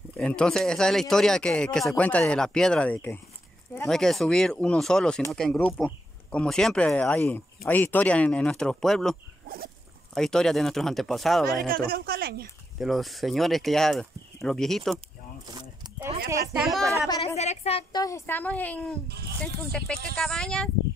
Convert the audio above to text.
Entonces esa es la historia que se cuenta de la piedra, de que no hay que subir uno solo, sino que en grupo. Como siempre hay historias en nuestros pueblos, hay historias de nuestros antepasados, de los señores que ya, los viejitos. Estamos, para ser exactos, estamos en Sensuntepeque Cabañas.